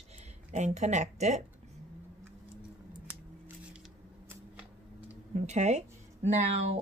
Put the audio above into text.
and connect it. Okay, now